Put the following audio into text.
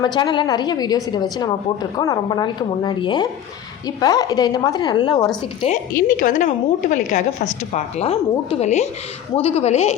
நம்ம சேனலில் நிறைய வீடியோஸ் இதை வச்சு நம்ம போட்டிருக்கோம், நான் ரொம்ப நாளைக்கு முன்னாடியே. இப்போ இதை இந்த மாதிரி நல்லா உரசிக்கிட்டு இன்றைக்கி வந்து நம்ம மூட்டு வலிக்காக ஃபஸ்ட்டு பார்க்கலாம். மூட்டு வலி, முதுகு வலி.